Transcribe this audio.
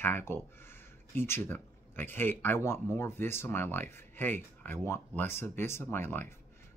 Tackle each of them. Like, hey, I want more of this in my life. Hey, I want less of this in my life.